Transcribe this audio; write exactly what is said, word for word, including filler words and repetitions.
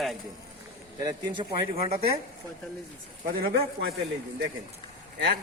একদিন। তাহলে তিনশো পঁয়ষট্টি ঘন্টাতে পঁয়তাল্লিশ দিন। কদিন হবে? পঁয়তাল্লিশ দিন। দেখেন, এক।